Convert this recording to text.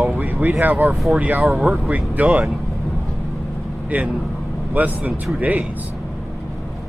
We'd have our 40-hour work week done in less than 2 days.